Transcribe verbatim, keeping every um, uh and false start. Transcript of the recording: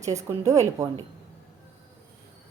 చేసుకుంటూ వెళ్ళిపోండి.